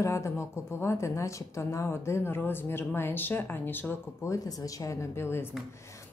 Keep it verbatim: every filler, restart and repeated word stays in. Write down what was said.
Радимо купувати начебто на один розмір менше, аніж ви купуєте звичайну білизну.